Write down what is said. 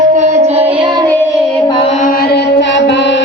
ಜಯ ಹೇ Bharat.